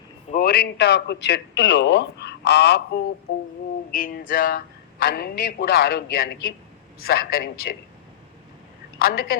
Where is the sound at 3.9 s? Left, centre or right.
Left.